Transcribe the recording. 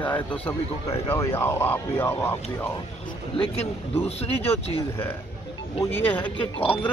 आए तो सभी को कहेगा भाई आओ, आप भी आओ, आप भी आओ। लेकिन दूसरी जो चीज़ है वो ये है कि कांग्रेस।